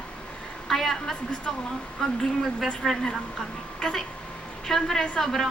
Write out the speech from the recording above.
Kaya mas gusto ko maging mag-best friend na lang kami. Kasi, syempre, sobrang